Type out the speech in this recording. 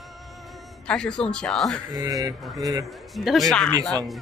他是宋强。你都傻了。蜜蜂。